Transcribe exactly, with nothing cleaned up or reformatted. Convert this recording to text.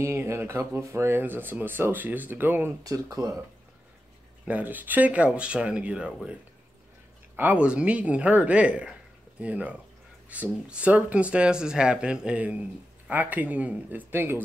And a couple of friends and some associates to go into the club. Now, this chick I was trying to get up with, I was meeting her there, you know. Some circumstances happened, and I couldn't even think it was.